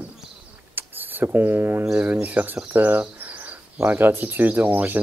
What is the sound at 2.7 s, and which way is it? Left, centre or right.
Cricket, right.